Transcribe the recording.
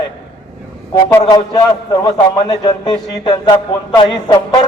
कोपरगावच्या सर्वसामान्य जनतेशी त्यांचा कोणताही संपर्क.